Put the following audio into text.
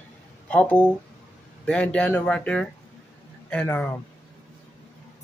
Purple bandana right there. And.